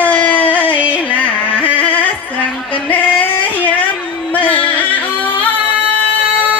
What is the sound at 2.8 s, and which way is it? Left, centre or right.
Female singing, left.